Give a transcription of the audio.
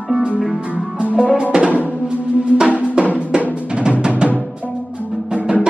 (no speech)